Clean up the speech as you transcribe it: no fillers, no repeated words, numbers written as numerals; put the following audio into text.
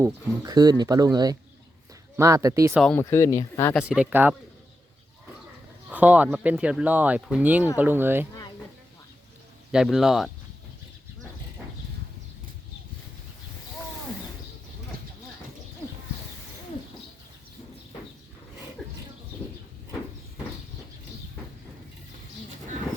กเมื่อคืนนี่ป้าลุงเอ้ย มาแต่ตี 2 เมื่อคืนนี่ หากะสิได้กลับ คลอดมาเป็นที่เรียบร้อย ผู้หญิงป้าลุงเอ้ย ยายบุญรอด